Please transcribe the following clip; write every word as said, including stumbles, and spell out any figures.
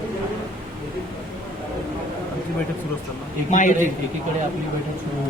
आमची बैठक सुरू असताना. एकीकडे एकीकडे आपली बैठक सुरू.